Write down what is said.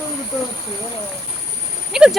ನಿಕುಲ್.